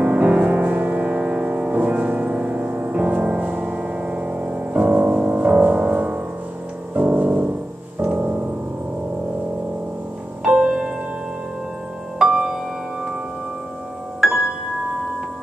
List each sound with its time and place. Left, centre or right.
0.0 s music: right
6.9 s piano: right
8.0 s keyboard: right
10.4 s music: right
14.2 s music: centre